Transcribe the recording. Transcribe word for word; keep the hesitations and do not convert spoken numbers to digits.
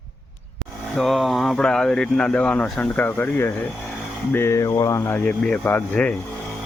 તો આપણે આવી રીતના દવાનો છંટકાવ કરીએ છીએ. બે ઓળાના જે બે ભાગ છે.